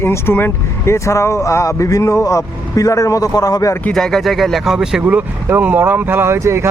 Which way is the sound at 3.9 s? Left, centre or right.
Centre.